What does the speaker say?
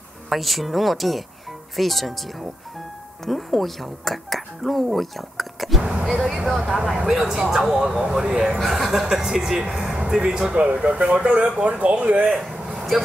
遺傳到我啲嘢非常之好。囉柚格格，囉柚格格。你對於俾我打敗有你又剪走我講嗰啲嘢，次次啲片出過嚟，我得你一個人講嘢。